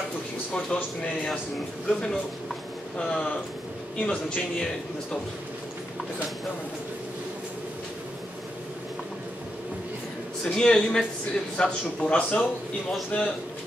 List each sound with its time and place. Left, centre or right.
1.9 s a man's voice: centre
10.4 s a man's voice: centre